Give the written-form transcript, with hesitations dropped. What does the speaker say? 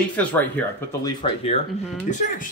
Leaf is right here. I put the leaf right here. These are actually